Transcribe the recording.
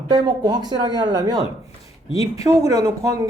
빼먹고 확실하게 하려면 이 표 그려놓고 하는.